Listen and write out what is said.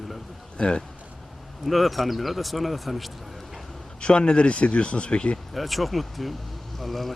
Evet. Onlar da tanımıyorlar da sonra da tanıştılar yani. Şu an neler hissediyorsunuz peki? Ya çok mutluyum. Allah'ıma.